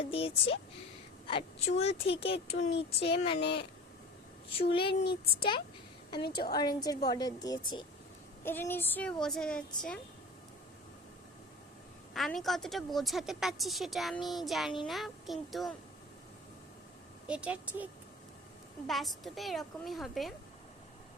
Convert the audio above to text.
দিয়েছি। আর চুল থেকে একটু নিচে, মানে চুলের নিচটায় আমি একটু অরেঞ্জের বর্ডার দিয়েছি। এটা নিশ্চয়ই বোঝা যাচ্ছে। আমি কতটা বোঝাতে পারছি সেটা আমি জানি না, কিন্তু এটা ঠিক বাস্তবে এরকমই হবে।